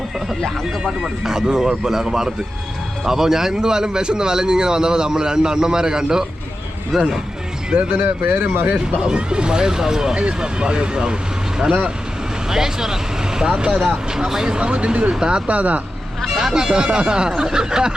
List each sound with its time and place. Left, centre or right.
1.0 s a man's voice: centre
6.9 s speech: centre
7.9 s speech: right
9.0 s a man's voice: right
10.2 s a man's voice: right
12.5 s speech: centre
14.1 s a man's voice: centre; by 15.1 s right
15.2 s a man's voice: right
15.4 s speech: right
16.3 s speech: centre
16.6 s a man's voice: right